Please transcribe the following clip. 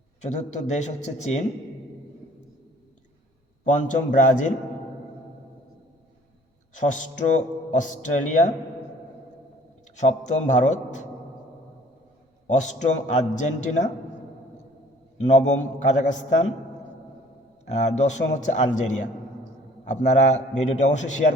চতুর্থ দেশ হচ্ছে চীন, পঞ্চম ব্রাজিল, ষষ্ঠ অস্ট্রেলিয়া, সপ্তম ভারত, অষ্টম আর্জেন্টিনা, নবম কাজাখস্তান, দশম হচ্ছে আলজেরিয়া। আপনারা ভিডিওটি অবশ্যই শেয়ার।